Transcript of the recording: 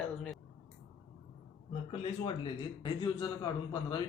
अजून एक नक्क लईच वाढलेली, लई दिवस झालं काढून 15.